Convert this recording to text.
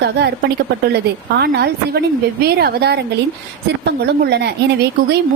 அர்ப்பணிக்கப்பட்டுள்ளது. ஆனால் சிவனின் வெவ்வேறு அவதாரங்களின் சிற்பங்களும் உள்ளன. எனவே குகை.